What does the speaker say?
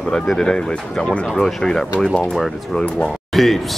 But I did it anyways because I wanted to really show you that really long word. It's really long. Peeps.